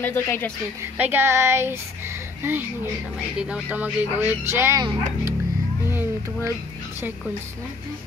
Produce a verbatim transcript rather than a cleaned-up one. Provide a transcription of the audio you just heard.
Ito kay Jasmine. Bye, guys! Ay, hindi naman. Hindi na ito magiging Cheng. Ayan, twelve seconds na.